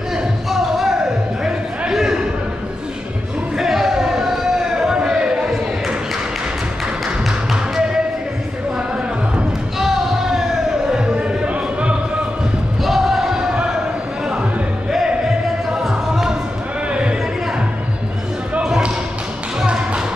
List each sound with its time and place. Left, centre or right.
0.1 s music: centre
1.9 s a sound: centre
3.5 s a sound: centre
9.8 s basketball bounce: centre
10.9 s music: centre
12.8 s music: centre
15.0 s music: centre
16.9 s a sound: right
19.6 s music: centre